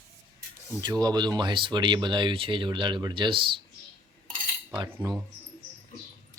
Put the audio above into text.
જો, આ બધું મહેશ્વરીએ બનાવ્યું છે, જોરદાર જબરજસ્ત પાટનું.